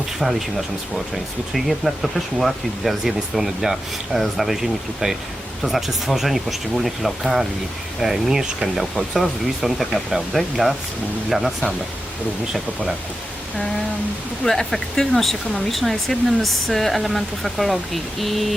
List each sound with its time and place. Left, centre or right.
0.2 s speech: centre
14.4 s speech: centre